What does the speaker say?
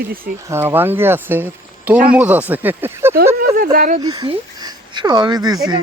দিছি। হ্যাঁ, বাঙ্গি আছে, তরমুজ আছে, তরমুজের জারও দিছি, সবই দিছি।